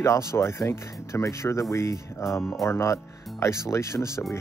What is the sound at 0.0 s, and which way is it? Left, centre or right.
Speech, left.